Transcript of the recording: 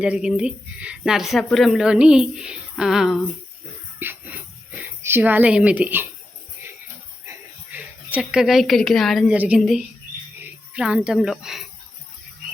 జరిగింది. నరసాపురంలోని శివాలయం ఇది. చక్కగా ఇక్కడికి రావడం జరిగింది ప్రాంతంలో.